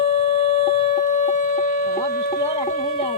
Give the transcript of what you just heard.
বাবা, বৃষ্টি হওয়ার এখন হয়ে যাবে।